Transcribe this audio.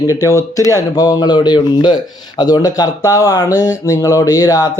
കിട്ടിയ ഒത്തിരി അനുഭവങ്ങൾ ഇവിടെയുണ്ട്. അതുകൊണ്ട് കർത്താവാണ് നിങ്ങളോട് ഈ രാത്രി.